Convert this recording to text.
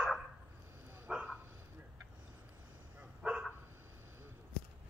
Come on. Come here. Come. Good.